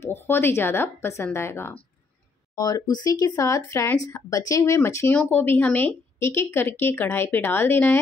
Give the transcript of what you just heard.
बहुत ही ज़्यादा पसंद आएगा। और उसी के साथ फ्रेंड्स बचे हुए मछलियों को भी हमें एक एक करके कढ़ाई पे डाल देना है।